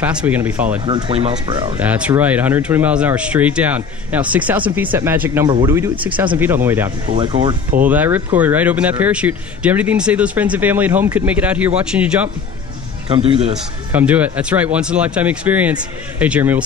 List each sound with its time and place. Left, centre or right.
0.0 s speech: centre
0.8 s speech: right
1.8 s speech: centre
7.1 s speech: right
7.8 s speech: centre
13.1 s speech: right
13.9 s speech: centre